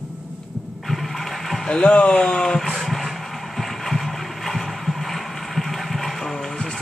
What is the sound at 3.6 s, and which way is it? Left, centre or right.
Boat, centre.